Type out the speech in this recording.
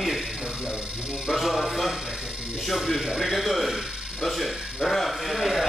Пожалуйста. Еще ближе. Приготовились. Пошли. Раз.